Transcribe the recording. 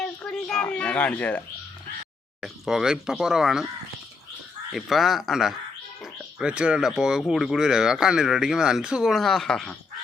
ആ, ഞാൻ കാണിച്ചു തരാം. പുക ഇപ്പം കുറവാണ്. ഇപ്പം കണ്ടാ വെച്ച് വിടണ്ട, പുക കൂടി കൂടി വരിക. ആ കണ്ണിലടിക്കുമ്പോൾ നല്ല സുഖമാണ്. ഹാ ഹാ ഹാ.